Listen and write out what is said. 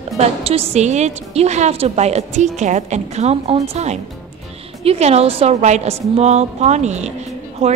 But to see it, you have to buy a ticket and come on time. You can also ride a small pony.